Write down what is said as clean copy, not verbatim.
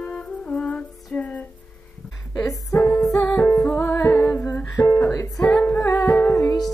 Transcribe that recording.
This isn't forever, probably temporary.